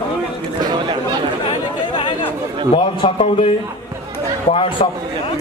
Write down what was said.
बल छक्काउँदै point.